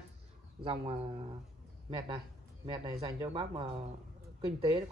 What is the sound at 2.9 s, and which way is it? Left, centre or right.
Speech, centre.